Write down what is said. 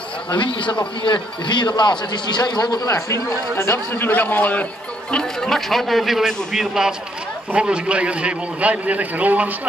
Maar wie is dat op die vierde plaats? Het is die 718. En dat is natuurlijk allemaal Max Hobo op dit moment op de vierde plaats. Vervolgens onze collega de 735, Roland.